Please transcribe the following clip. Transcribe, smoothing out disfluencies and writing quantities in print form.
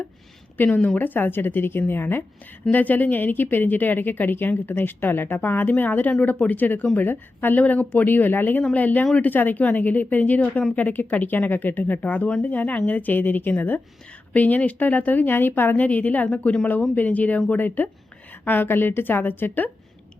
പിന്നെ ഒന്നും കൂടെ ചതച്ചെടുത്തിരിക്കുന്നതാണ്. എന്താ വെച്ചാൽ എനിക്ക് പെരുംജീരകം ഇടയ്ക്ക് കടിക്കാൻ കിട്ടുന്ന ഇഷ്ടമല്ല കേട്ടോ. അപ്പോൾ ആദ്യമേ അത് രണ്ടും കൂടെ പൊടിച്ചെടുക്കുമ്പോൾ നല്ലപോലെ അങ്ങ് പൊടിയുമല്ല, അല്ലെങ്കിൽ നമ്മളെല്ലാം കൂടി ഇട്ട് ചതയ്ക്കുവാണെങ്കിൽ പെരുംജീരകമൊക്കെ നമുക്ക് ഇടയ്ക്ക് കടിക്കാനൊക്കെ കിട്ടും കേട്ടോ. അതുകൊണ്ട് ഞാൻ അങ്ങനെ ചെയ്തിരിക്കുന്നത്. അപ്പോൾ ഇങ്ങനെ ഇഷ്ടമില്ലാത്തവർക്ക് ഞാൻ ഈ പറഞ്ഞ രീതിയിൽ അതിന് കുരുമുളകും പെരുംജീരകവും കൂടെ ഇട്ട് കല്ലിട്ട് ചതച്ചിട്ട്.